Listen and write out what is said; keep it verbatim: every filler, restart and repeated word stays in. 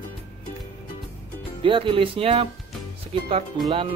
Dia rilisnya sekitar bulan.